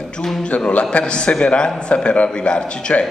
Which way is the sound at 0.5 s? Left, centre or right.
Left.